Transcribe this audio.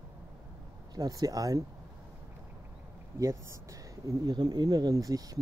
Ich lade Sie ein, jetzt in Ihrem Inneren sich